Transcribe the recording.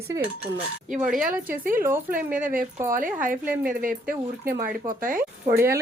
వేపుకుందాం. ఈ వడియాలు వచ్చేసి లో ఫ్లేమ్ మీద వేపుకోవాలి. హై ఫ్లేమ్ మీద వేపితే ఊరికనే మాడిపోతాయి. వడియాలు.